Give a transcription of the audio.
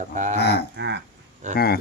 ครับ ห้า ห้า ห้า